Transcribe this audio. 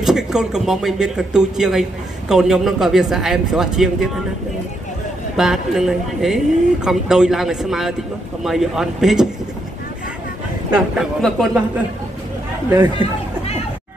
ជាងកូនកំមុំមិនមានកទូជាងអីកូនខ្ញុំហ្នឹងក៏វាស្អែមស្រស់ជាងទៀតណាបាទហ្នឹងហើយអេខំដូចឡើងឲ្យស្មើតិចមកកុំឲ្យវាអន់ពេកណាដាក់មកកូនមក។